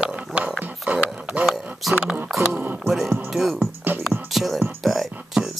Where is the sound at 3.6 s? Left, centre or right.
Right.